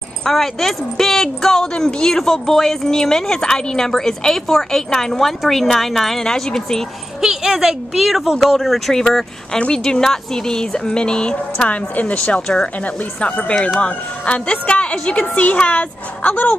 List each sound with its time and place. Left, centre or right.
0.2 s speech: centre
7.2 s speech: centre
11.7 s a woman's voice: left